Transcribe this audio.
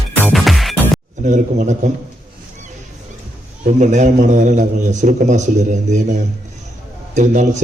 அனைவருக்கும் வணக்கம். ரொம்ப நேரமானதால நான் கொஞ்சம் சுருக்கமாக சொல்லிடுறேன். ஏன்னா இருந்தாலும்.